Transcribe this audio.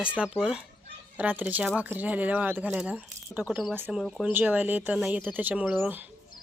स्लापवर रात्रीच्या भाकरी राहिलेल्या वाळत घालायला. छोटं कुटुंब असल्यामुळं कोण जेवायला येतं नाही येतं, त्याच्यामुळं.